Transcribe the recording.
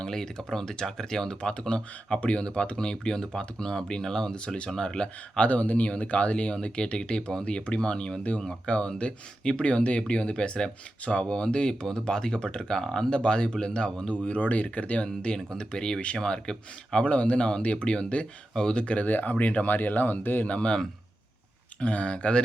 இதுக்கப்புறம் வந்து ஜாக்கிரதையாக வந்து பார்த்துக்கணும், அப்படி வந்து பார்த்துக்கணும், இப்படி வந்து பார்த்துக்கணும் அப்படின்னெல்லாம் வந்து சொல்லி சொன்னார்ல. அதை வந்து நீ வந்து காதுலேயே வந்து கேட்டுக்கிட்டு இப்போ வந்து எப்படிம்மா நீ வந்து உங்கள் அக்கா வந்து இப்படி வந்து எப்படி வந்து பேசுகிற? ஸோ அவள் வந்து இப்போ வந்து பாதிக்கப்பட்டிருக்கா. அந்த பாதிப்புலேருந்து அவள் வந்து உயிரோடு இருக்கிறதே வந்து எனக்கு வந்து பெரிய விஷயமா இருக்குது. அவளை வந்து நான் வந்து எப்படி வந்து ஒதுக்குறது அப்படின்ற மாதிரியெல்லாம் வந்து நம்ம கதறி.